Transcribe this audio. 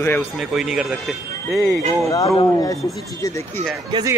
है उसमें कोई नहीं कर सकते। देखो ब्रो, ऐसी ऐसी चीजें देखी है। कैसी।